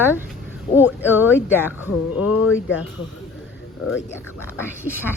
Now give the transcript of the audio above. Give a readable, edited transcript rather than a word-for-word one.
ও ওই দেখো, ওই দেখো, ওই দেখো বাবা, কি।